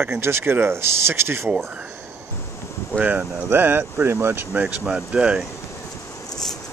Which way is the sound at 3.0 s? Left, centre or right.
Right.